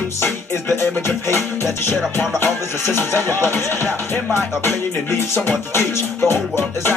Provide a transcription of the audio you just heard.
See is the image of hate that you shed upon the others, your sisters and your brothers. Now, in my opinion, you need someone to teach. The whole world is.